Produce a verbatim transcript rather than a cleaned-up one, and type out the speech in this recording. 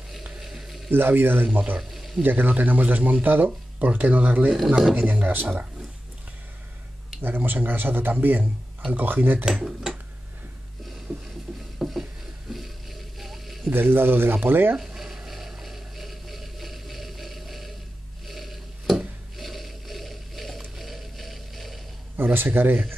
La vida del motor. Ya que lo tenemos desmontado, ¿por qué no darle una pequeña engrasada? Daremos engrasada también al cojinete del lado de la polea. Ahora secaré.